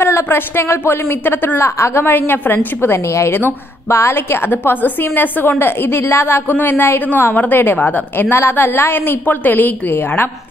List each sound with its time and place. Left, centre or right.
0.0 s a woman's voice: left
1.6 s a woman's voice: left
6.5 s a woman's voice: left